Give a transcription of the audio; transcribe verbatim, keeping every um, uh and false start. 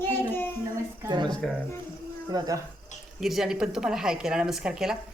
नमस्कार. नमस्कार. हे बघा, गिरिजाने पण तुम्हाला हाय केला, नमस्कार केला.